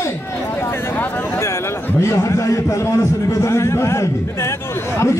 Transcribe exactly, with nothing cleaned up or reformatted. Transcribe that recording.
भैया हट जाइए, पहलवानों से निवेदन है कि बैठ जाइए।